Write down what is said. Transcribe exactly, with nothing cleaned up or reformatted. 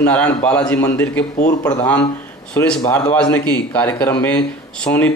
नारायण बालाजी मंदिर के पूर्व प्रधान सुरेश भारद्वाज ने की। कार्यक्रम में सोनी।